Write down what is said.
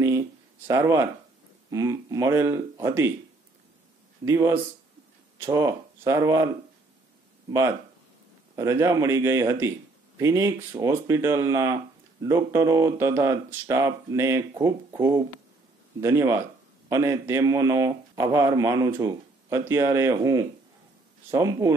ની સારવાર મળેલ હતી. દિવસ 6 સારવાર બાદ રજા મળી ગઈ હતી. ફિનિક્સ હોસ્પિટલના ડૉક્ટરો તથા સ્ટાફને ખૂબ ખૂબ ધન્યવાદ અને તેમનો આભાર માનું છું. અત્યારે હું સંપૂર્ણ.